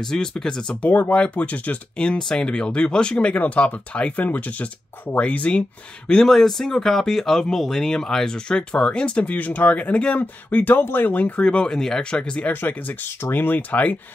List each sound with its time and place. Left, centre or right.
0.1 s speech: centre
0.8 s speech: left
6.0 s speech: centre; by 11.4 s left
11.4 s speech: centre
12.1 s speech: centre
12.5 s speech: left